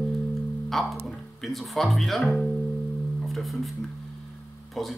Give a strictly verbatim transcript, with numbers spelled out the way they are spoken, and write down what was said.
ab und bin sofort wieder auf der fünften Position.